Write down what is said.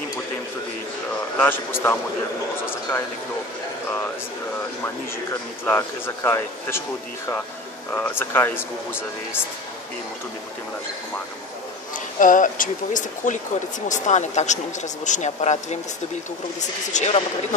In potem tudi lažje postavimo diagnozo, zakaj nekdo ima nižji krvni tlak, zakaj težko diha, zakaj je izgubil zavest in mu tudi potem lažje pomagamo. Če mi poveste, koliko recimo stane takšen ultrazvočni aparat, vem, da ste dobili to okrog 10 000 evrov, ampak verjetno.